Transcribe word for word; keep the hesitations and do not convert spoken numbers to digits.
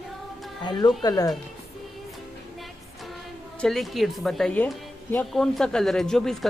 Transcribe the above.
Yellow colour. चलिए kids बताइए यह कौन सा कलर है जो भी इसका।